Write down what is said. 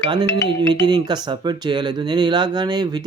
కానీ నేను వీటిని ఇంకా సపరేట్ చేయలేదు. నేను ఇలాగానే వీటి.